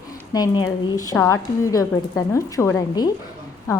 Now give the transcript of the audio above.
నేను అది short video పెడతాను, చూడండి.